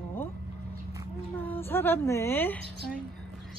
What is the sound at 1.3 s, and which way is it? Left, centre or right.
A woman's voice, centre.